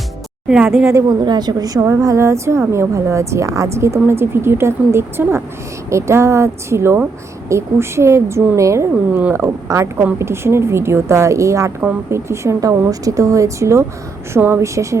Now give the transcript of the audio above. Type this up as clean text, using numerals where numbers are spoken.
রাধে রাধে বন্ধুরা, আশা করি সবাই ভালো আছো, আমিও ভালো আছি। আজকে তোমরা যে ভিডিওটা এখন দেখছো না, এটা ছিল 21শে জুনের আর্ট কম্পিটিশনের ভিডিও। তা এই আর্ট কম্পিটিশনটা অনুষ্ঠিত হয়েছিল সোমা বিশ্বাসের।